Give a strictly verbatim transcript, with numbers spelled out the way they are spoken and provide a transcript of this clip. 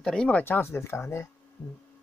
たら今がチャンスですからね。うん。